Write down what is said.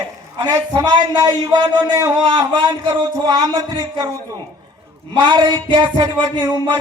અને સમાજના યુવાનોને હું આહવાન કરું છું, આમંત્રિત કરું છું. મારી 63 વર્ષની ઉંમર.